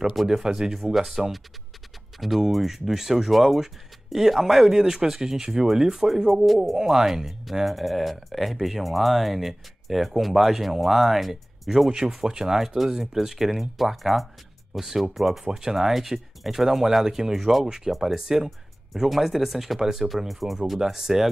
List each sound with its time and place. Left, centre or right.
0.0 s speech: centre
6.3 s speech: centre
6.8 s speech: centre
11.9 s speech: centre
20.8 s speech: centre